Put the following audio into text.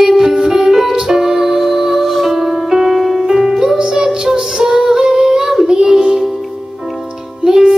Plus vraiment toi. Nous étions sœurs et amis, mais